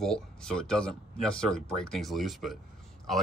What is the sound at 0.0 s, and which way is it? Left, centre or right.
Speech, centre.